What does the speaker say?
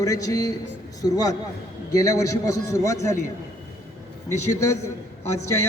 दौऱ्याची सुरुवात गेल्या वर्षीपासून सुरुवात झाली आहे. निश्चितच आजच्या या